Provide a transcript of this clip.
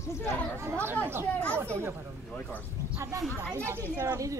You like Arsenal.